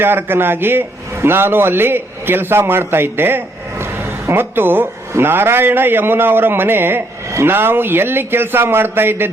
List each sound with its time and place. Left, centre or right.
0.0 s a man's voice: right